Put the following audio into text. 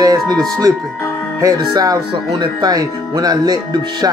Ass nigga slipping. Had the silencer on that thing when I let them shots.